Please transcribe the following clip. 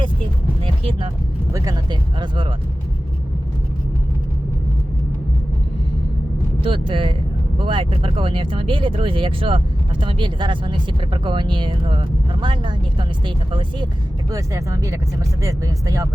Необхідно виконати розворот. Тут бувають припарковані автомобілі, друзі. Якщо автомобіль, зараз вони всі припарковані, ну, нормально, ніхто не стоїть на полосі. Якби ось цей автомобіль, як оцей Мерседес, би він стояв.